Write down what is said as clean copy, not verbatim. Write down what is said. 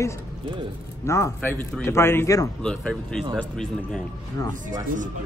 Yeah. Nah. Favorite three. They probably didn't get them. Look, favorite threes, best threes in the game. No.